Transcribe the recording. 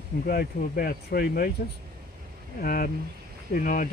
Can grow to about 3 metres. Then I